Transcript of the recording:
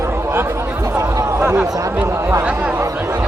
มีสามมีหลาย